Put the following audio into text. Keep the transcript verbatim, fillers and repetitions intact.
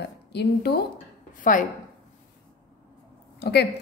Into five. Okay.